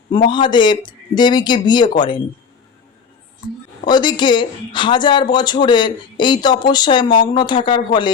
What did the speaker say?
মহাদেব দেবীকে বিয়ে করেন। ওদিকে হাজার বছরের এই তপস্যায় মগ্ন থাকার ফলে।